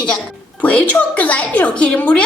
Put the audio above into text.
Bu ev çok güzel. Joker'in buraya